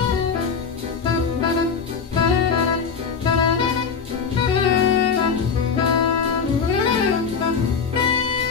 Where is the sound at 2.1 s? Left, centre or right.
Left.